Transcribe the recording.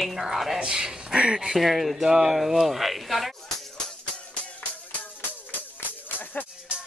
Neurotic. You're adorable. Got her.